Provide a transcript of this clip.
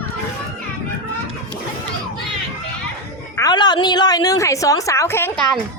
เอารอบนี้100ให้สองสาวแข่งกัน